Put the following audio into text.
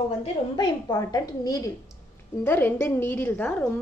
வந்து ரொம்ப important needle. இந்த ரெண்டு நீடில் தான் ரொம்ப.